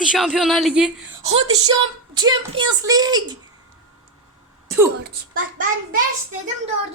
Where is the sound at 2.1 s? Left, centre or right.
Centre.